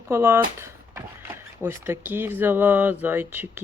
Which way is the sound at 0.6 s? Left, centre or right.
Centre.